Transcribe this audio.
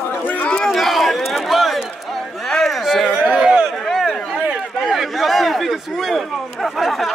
Hey, we gonna see if he can swim.